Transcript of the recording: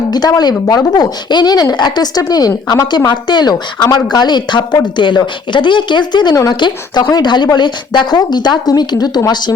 গীতা বলে, বড়বাবু এই নিয়ে নেন, একটা স্টেপ নিয়ে নিন, আমাকে মারতে এলো, আমার গালে থাপ্পড় দিতে এলো, এটা দিয়ে কেস দিয়ে দেন ওনাকে। তখনই ঢালি বলে, দেখো গীতা, তুমি কিন্তু তোমার সীমা।